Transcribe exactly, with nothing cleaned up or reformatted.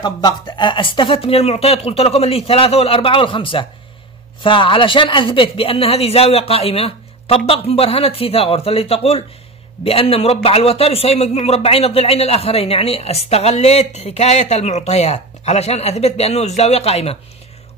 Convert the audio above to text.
طبقت، استفدت من المعطيات، قلت لكم اللي الثلاثة والأربعة والخمسة، فعلشان أثبت بأن هذه زاوية قائمة طبقت مبرهنة فيثاغورس اللي تقول بأن مربع الوتر يساوي مجموع مربعين الضلعين الآخرين، يعني استغليت حكاية المعطيات علشان أثبت بأنه الزاوية قائمة.